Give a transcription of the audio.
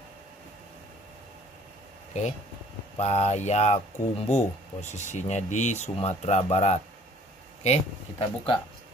Oke, Payakumbuh, posisinya di Sumatera Barat. Oke, kita buka.